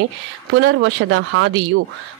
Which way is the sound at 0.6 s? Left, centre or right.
Right.